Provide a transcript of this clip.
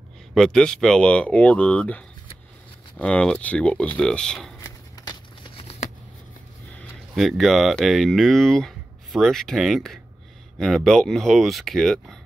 But this fella ordered, let's see, what was this? It got a new fresh tank and a belt and hose kit.